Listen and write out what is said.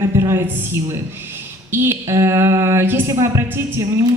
Набирает силы. И если вы обратите внимание,